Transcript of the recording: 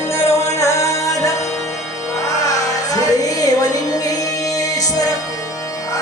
Shri Devalingeshwara.